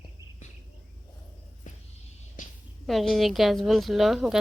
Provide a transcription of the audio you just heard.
আর এই যে গাছ বুনছিল।